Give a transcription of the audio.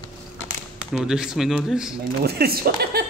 Noodles, may noodles. May noodles pa.